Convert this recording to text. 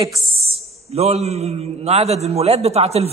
X اللي هو عدد المولات بتاعت.